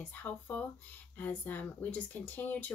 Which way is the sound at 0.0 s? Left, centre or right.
Centre.